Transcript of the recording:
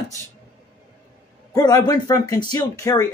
Quote, I went from concealed carry